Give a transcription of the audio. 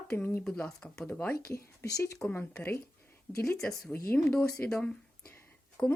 Ставте мені, будь ласка, вподобайки, пишіть коментарі, діліться своїм досвідом. Кому